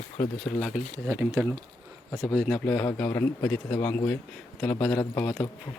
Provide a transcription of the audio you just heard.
फळ दुसरं लागेल त्यासाठी मित्रांनो, अशा पद्धतीने आपला हा गावरान पद्धतीचा वांगू आहे. त्याला बाजारात भाव आता.